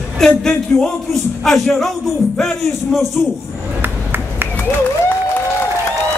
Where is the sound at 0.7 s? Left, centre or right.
Left.